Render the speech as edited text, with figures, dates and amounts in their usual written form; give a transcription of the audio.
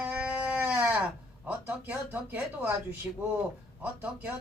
어떻게 어떻게 도와주시고 어떻게.